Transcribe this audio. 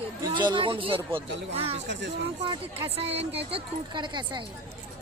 ఈ జల్లుకుంటే సరిపోద్ది. దోమకాటు కషాయానికి అయితే తూటుకాడ కషాయం.